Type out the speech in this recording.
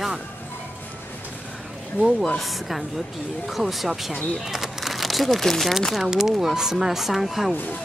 样的。Woolworths 感觉比 Coles 要便宜。这个饼干在 Woolworths 卖3块5。